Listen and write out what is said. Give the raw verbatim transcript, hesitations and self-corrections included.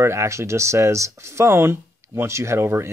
It actually just says phone once you head over.